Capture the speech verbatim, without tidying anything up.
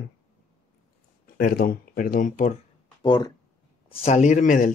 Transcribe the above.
Perdón, perdón por, por salirme del